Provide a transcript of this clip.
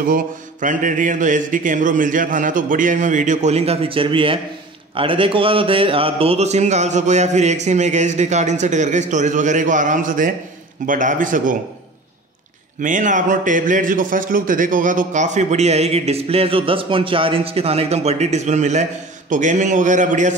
सको। Front and rear तो HD कैमरो मिल जाए थाना, तो बढ़िया में वीडियो कॉलिंग का फीचर भी है। आड़े देखोगा तो थे दो तो सिम डाल सको या फिर एक सिम एक SD card insert करके स्टोरेज वगैरह को आराम से दे बढ़ा भी सको। मेन आप टेबलेट जी को फर्स्ट लुक तो देखोगा तो काफ़ी बढ़िया है कि डिस्प्ले जो 10.4 इंच के थाने एकदम बड़ी डिस्प्ले मिला है, तो गेमिंग वगैरह बढ़िया।